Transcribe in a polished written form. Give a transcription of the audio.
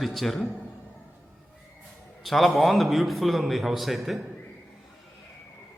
ఇచ్చారు. చాలా బాగుంది, బ్యూటిఫుల్గా ఉంది హౌస్ అయితే.